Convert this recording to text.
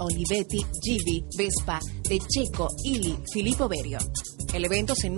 Olivetti, Givi, Vespa, De Checo, Ili, Filippo Berio. El evento se